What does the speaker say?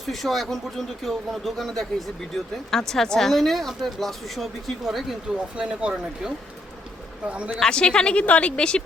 সহ এখন পর্যন্ত কেউ কোনো দোকানে দেখাইছে ভিডিওতে। আচ্ছা আচ্ছা। অনলাইনে আপনার ব্লাউজ পিস সহ বিক্রি করে, কিন্তু অফলাইনে করে না কেউ। তো আমাদের আর সেখানে কিন্তু অনেক বেশি।